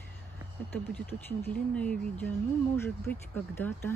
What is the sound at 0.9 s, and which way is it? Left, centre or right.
Speech, centre.